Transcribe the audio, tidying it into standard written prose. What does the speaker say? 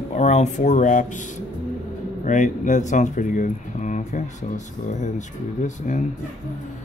Around 4 wraps, right? That sounds pretty good. Okay, so let's go ahead and screw this in.